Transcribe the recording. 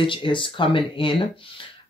Is coming in.